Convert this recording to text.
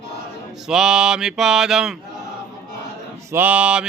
స్వామి పాదం స్వామి.